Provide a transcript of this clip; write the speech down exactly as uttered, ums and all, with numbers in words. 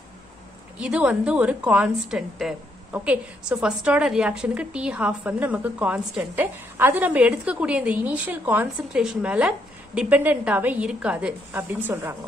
இது வந்து ஒரு constant. Okay, so first order ரியாக்ஷனுக்கு D half வந்து நமக்கு கான்ஸ்டன்ட். அது நம்ம எடுத்துக்கக்கூடிய இந்த இனிஷியல் கான்சென்ட்ரேஷன் மேல டிபெண்டாவே இருக்காது அப்படின்னு சொல்றாங்க.